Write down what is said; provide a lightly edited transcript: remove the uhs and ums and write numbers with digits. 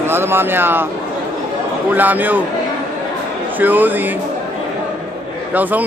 ငါးသမားများကိုလာမျိုးရွှေအိုးစီပျောက်ဆုံး။